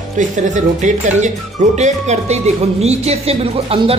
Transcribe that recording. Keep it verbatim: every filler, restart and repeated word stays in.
तो इस तरह से रोटेट करेंगे। रोटेट करते ही देखो नीचे से बिल्कुल अंदर।